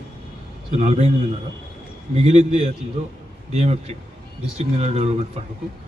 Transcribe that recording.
So 48.5 మిగిలింది ఏతుందో DMFT, district mineral development ఫండ్కు.